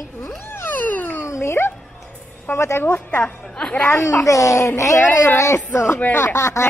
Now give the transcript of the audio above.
Mira, como te gusta. Grande, negro y grueso. Verga.